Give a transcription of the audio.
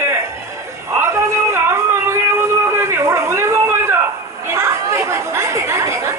あたでもあんま無限なことばっかりで、ほら胸がんがいた。なんてなんて。